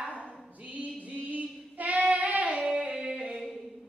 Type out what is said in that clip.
G G A.